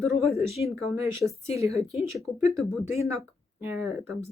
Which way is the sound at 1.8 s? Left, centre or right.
Left.